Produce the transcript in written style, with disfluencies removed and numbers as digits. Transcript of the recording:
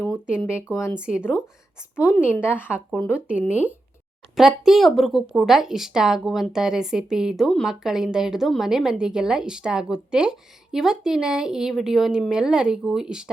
ನೀವು ತಿನ್ನಬೇಕು ಅನಿಸಿದ್ರು ಸ್ಪೂನ್ನಿಂದ ಹಾಕ್ಕೊಂಡು ತಿನ್ನಿ. ಪ್ರತಿಯೊಬ್ಬರಿಗೂ ಕೂಡ ಇಷ್ಟ ಆಗುವಂಥ ರೆಸಿಪಿ ಇದು. ಮಕ್ಕಳಿಂದ ಹಿಡಿದು ಮನೆ ಮಂದಿಗೆಲ್ಲ ಇಷ್ಟ ಆಗುತ್ತೆ. ಇವತ್ತಿನ ಈ ವಿಡಿಯೋ ನಿಮ್ಮೆಲ್ಲರಿಗೂ ಇಷ್ಟ.